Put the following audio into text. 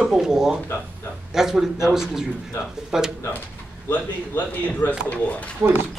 Law. No, no. That was his view. No. But no. Let me address the law. Please.